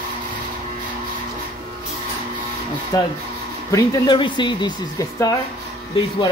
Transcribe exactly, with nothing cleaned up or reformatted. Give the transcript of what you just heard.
I start printing the receipt. This is the start. This is what.